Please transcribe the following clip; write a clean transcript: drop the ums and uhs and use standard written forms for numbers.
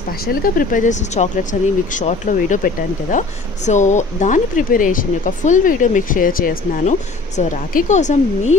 స్పెషల్గా ప్రిపేర్ చేసిన చాక్లెట్స్ అని మీకు షార్ట్లో వీడియో పెట్టాను కదా, సో దాని ప్రిపరేషన్ యొక్క ఫుల్ వీడియో మీకు షేర్ చేస్తున్నాను. సో రాఖీ కోసం మీ